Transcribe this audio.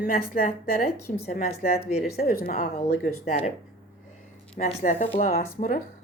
Məsləhətlərə kimsə məsləhət verirsə, özünü ağıllı göstərib məsləhətə qulaq asmırıq.